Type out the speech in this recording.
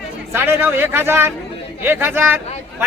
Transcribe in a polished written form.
9.5, 1000, 1000.